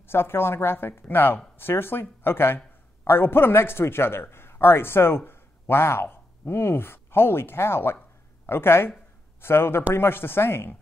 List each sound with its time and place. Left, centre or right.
0.0 s a man's voice: left